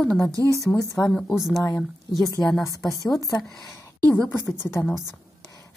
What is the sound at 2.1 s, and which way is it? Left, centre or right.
Speech, left.